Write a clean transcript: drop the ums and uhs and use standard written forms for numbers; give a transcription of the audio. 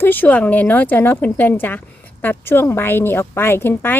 คือช่วงเนี่ยเนาะจ้ะเนาะเพื่อนๆจ้ะตัดช่วงใบนี่ออกไปขึ้นไป